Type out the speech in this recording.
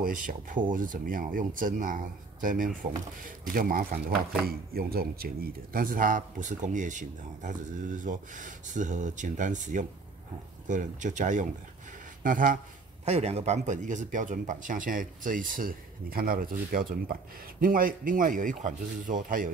微小破或是怎么样，用针啊在那边缝比较麻烦的话，可以用这种简易的，但是它不是工业型的哈，它只是说适合简单使用，个人就家用的。那它有两个版本，一个是标准版，像现在这一次你看到的就是标准版。另外有一款就是说它有。